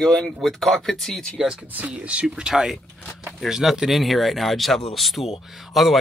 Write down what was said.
Go in with cockpit seats, you guys can see it's super tight. There's nothing in here right now. I just have a little stool. Otherwise,